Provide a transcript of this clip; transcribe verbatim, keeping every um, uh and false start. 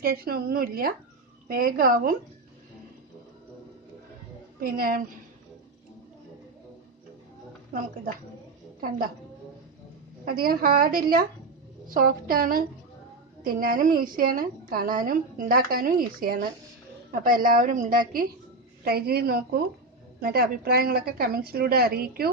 ഒന്നുമില്ല, വേഗമാവും. പിന്നെ നമുക്കിതാ കണ്ട, അധികം ഹാർഡില്ല, സോഫ്റ്റാണ്, തിന്നാനും ഈസിയാണ്, കാണാനും ഉണ്ടാക്കാനും ഈസിയാണ്. അപ്പോൾ എല്ലാവരും ഉണ്ടാക്കി ട്രൈ ചെയ്ത് നോക്കൂ. എന്നിട്ട് അഭിപ്രായങ്ങളൊക്കെ കമൻസിലൂടെ അറിയിക്കൂ.